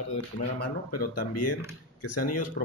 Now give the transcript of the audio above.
De primera mano, pero también que sean ellos.